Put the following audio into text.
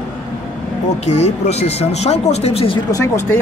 Ok, processando. Só encostei pra vocês verem que eu só encostei.